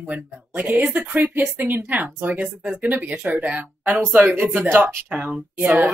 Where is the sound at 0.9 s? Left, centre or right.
Right.